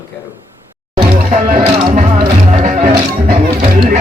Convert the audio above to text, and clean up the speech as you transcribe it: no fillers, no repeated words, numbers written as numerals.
పలికారు.